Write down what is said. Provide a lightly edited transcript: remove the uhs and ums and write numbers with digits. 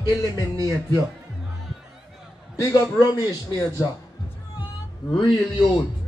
Eliminate you. Big up Romeich Major. Real youth.